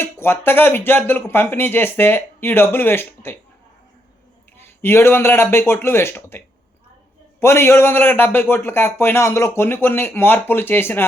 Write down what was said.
కొత్తగా విద్యార్థులకు పంపిణీ చేస్తే ఈ డబ్బులు వేస్ట్ అవుతాయి, ఈ 770 కోట్లు వేస్ట్ అవుతాయి. పోనీ 770 కోట్లు కాకపోయినా అందులో కొన్ని కొన్ని మార్పులు చేసిన.